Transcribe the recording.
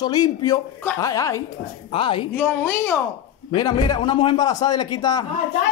Limpio. Ay, ay, ay. Dios mío. Mira, mira, una mujer embarazada y le quita.